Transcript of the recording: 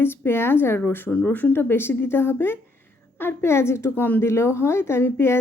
পেঁয়াজ আর রসুন। রসুনটা বেশি দিতে হবে আর পেঁয়াজ একটু কম দিলেও হয়। তাই আমি পেঁয়াজ।